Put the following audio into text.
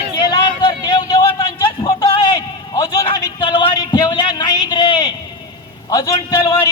गेला तर देवदेवतांचेच फोटो आहेत. अजून आम्ही तलवारी ठेवल्या नाहीत रे, अजून तलवारी.